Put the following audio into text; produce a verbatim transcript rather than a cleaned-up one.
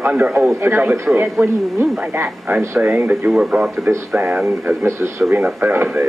Under oath to tell And I the truth. said, what do you mean by that? I'm saying that you were brought to this stand as Missus Serena Faraday.